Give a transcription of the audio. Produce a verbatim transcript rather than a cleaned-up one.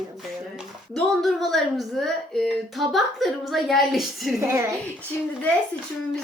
Yani. Dondurmalarımızı e, tabaklarımıza yerleştirdik. Evet. Şimdi de seçimimiz.